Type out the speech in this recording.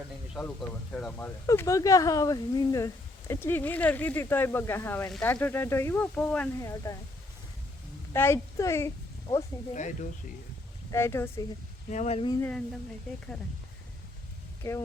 ચાલુ કરવાનું છેડા મારે. બગા આવે નીંદર, એટલી નીંદર કીધી તોય બગા આવે ને ટાઢો ટાઢો એવો પવન હે અટાણે. ટાઈટ તો ઓછી છે. ટાઈટ ઓછી છે. ટાઈટ ઓછી છે ને અમારે મીંદડાને તમે દેખાડા. કેવું.